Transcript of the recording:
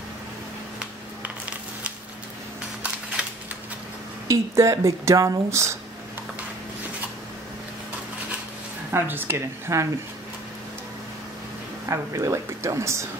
Eat that, McDonald's. I'm just kidding. I really like McDonald's.